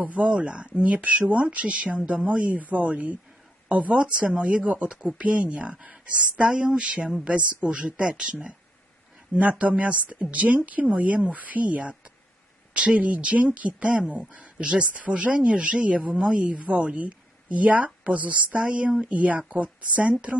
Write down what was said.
Wola nie przyłączy się do mojej woli, owoce mojego odkupienia stają się bezużyteczne. Natomiast dzięki mojemu fiat, czyli dzięki temu, że stworzenie żyje w mojej woli, ja pozostaję jako centrum.